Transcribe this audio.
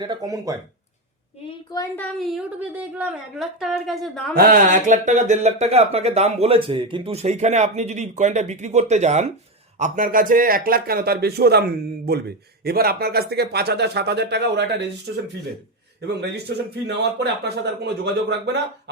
এটা common coin. এই কয়েনটা আমি ইউটিউবে দেখলাম 1 লাখ টাকার কাছে দাম। হ্যাঁ, 1 লাখ টাকা, 1.5 লাখ টাকা আপনাকে দাম বলেছে, কিন্তু সেইখানে আপনি যদি কয়েনটা বিক্রি করতে যান, আপনার কাছে 1 লাখ কেন, তার বেশিও দাম বলবে। এবার আপনার কাছ থেকে 5,000 7,000 টাকা ওরা একটা রেজিস্ট্রেশন ফি নেবে এবং রেজিস্ট্রেশন ফি নেওয়ার পরে আপনার সাথে আর কোনো যোগাযোগ রাখবে না।